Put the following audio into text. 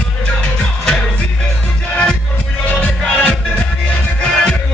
Pero si me escucharas, mi orgullo lo dejarás, te daría.